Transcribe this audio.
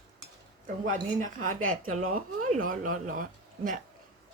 กลางวันนี้นะคะ แดดจะร้อนร้อนร้อนร้อนเนี่ย